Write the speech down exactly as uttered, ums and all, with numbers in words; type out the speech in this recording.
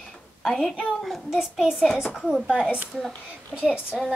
I don't know what this playset is called, but it's but it's.